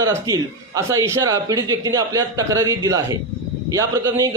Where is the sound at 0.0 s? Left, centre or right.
Centre.